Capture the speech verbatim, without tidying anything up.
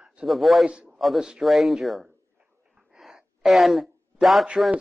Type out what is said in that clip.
to the voice of the stranger. And doctrines